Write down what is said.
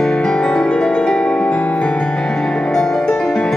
(no speech)